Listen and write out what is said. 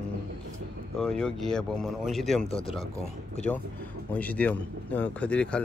또 여기에 보면 온시디움도 들어갔고, 그죠? 온시디움, 커드리칼.